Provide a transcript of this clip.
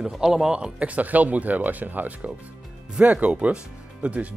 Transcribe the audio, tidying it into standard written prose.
Je nog allemaal aan extra geld moet hebben als je een huis koopt. Verkopers, het is